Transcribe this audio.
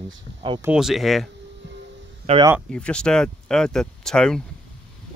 I'll pause it here. There we are, you've just heard the tone.